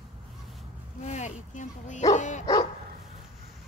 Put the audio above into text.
What? You can't believe it?